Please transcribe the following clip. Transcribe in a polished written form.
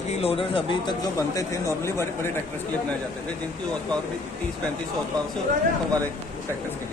Loaders अभी तक जो बनते थे नॉर्मली बड़े बड़े ट्रैक्टर्स के लिए बनाए जाते थे, जिनकी हॉर्स पावर भी 30-35 हॉर्स पावर से ऊपर वाले ट्रैक्टर्स के लिए।